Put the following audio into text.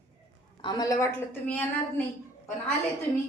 आम्हाला वाटलं तुम्ही येणार नाही, पण आले तुम्ही.